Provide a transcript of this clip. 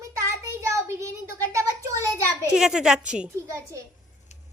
তুমি তাড়াতাড়ি যাও, বিরিয়ানির দোকানটা আবার চলে যাবে। ঠিক আছে, যাচ্ছি। ঠিক আছে।